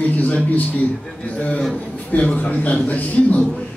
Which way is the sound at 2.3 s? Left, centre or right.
Left.